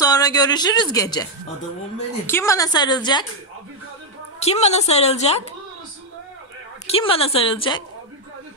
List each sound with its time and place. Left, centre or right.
0.0 s a woman's voice: centre
4.4 s a woman's voice: left
6.9 s a woman's voice: left